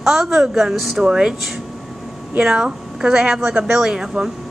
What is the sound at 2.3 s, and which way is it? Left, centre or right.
A woman's voice, centre.